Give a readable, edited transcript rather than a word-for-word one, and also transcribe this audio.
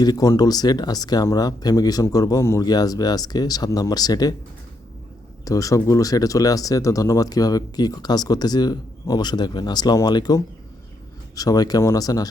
Control set আজকে আমরা ফেমিগেশন করব। মুরগি আসবে আজকে 7 নম্বর সেটে। তো সবগুলো সেটে চলে আসছে। তো ধন্যবাদ, কীভাবে কি কাজ করতেছি অবশ্যই দেখবেন। আসসালামু আলাইকুম, সবাই কেমন আছেন?